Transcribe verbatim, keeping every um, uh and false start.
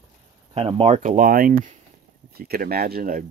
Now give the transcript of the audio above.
Kind of mark a line. If you could imagine a